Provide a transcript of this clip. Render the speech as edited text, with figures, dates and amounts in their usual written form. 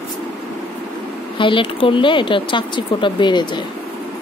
Highlight করলে এটা চাকচিক্যটা বেড়ে যায়।